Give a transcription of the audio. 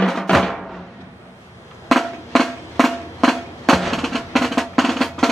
(no speech)